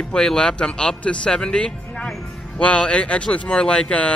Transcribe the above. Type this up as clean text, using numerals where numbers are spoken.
Play left. I'm up to 70. Nice. Well, actually, it's more like